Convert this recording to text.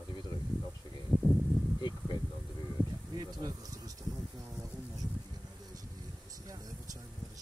Weer terug, hopsakee. Ik ben aan de beurt. Weer terug. Dus er is toch ook wel onderzoek hier naar deze dieren. Als die gelabeld zijn, worden.